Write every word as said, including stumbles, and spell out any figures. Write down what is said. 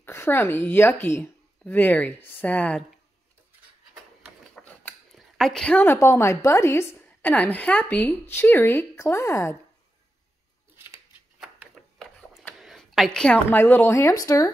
Crummy, yucky, very sad. I count up all my buddies, and I'm happy, cheery, glad. I count my little hamster.